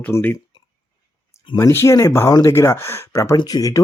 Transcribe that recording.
మనిషి అనే భావన దగ్గర ప్రపంచం.